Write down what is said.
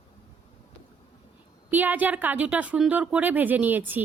পেঁয়াজ আর কাজুটা সুন্দর করে ভেজে নিয়েছি।